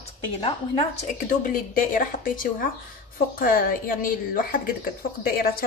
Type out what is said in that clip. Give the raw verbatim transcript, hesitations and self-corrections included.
ثقيلة. وهنا تأكدوا باللي الدائرة حطيتوها فوق، يعني الواحد قد قد فوق الدائرة.